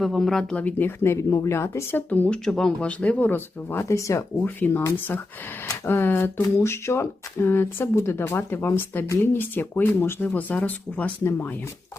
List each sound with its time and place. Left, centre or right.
0.0 s speech: centre
0.8 s speech: left
2.0 s speech: left
2.3 s speech: centre
2.8 s speech: left
3.2 s speech: left
3.8 s speech: left
4.4 s speech: left
5.8 s speech: left
6.6 s speech: left
10.2 s speech: left
11.2 s speech: left